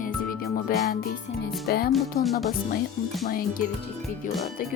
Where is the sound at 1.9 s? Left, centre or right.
Centre.